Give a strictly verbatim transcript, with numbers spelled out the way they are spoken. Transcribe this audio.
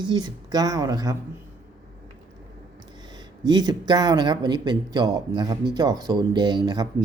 ยี่สิบเก้า นะครับ ยี่สิบเก้า นะครับ อันนี้เป็นจอบนะครับ นี่จะออกโซนแดงนะครับ